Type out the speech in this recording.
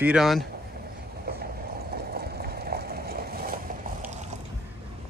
Feet on.